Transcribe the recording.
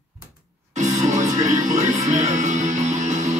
Сквозь хриплый смех.